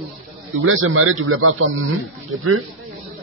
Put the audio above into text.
Tu voulais se marier, tu voulais pas femme. Et puis?